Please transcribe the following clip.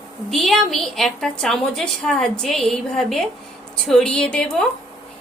দিয়ে আমি একটা চামচের সাহায্যে এইভাবে ছড়িয়ে দেব।